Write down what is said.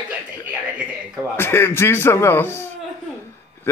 Come on. Do something else.